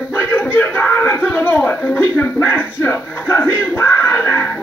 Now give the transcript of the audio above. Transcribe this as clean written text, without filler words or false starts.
When you give honor to the Lord, he can bless you because he's worthy.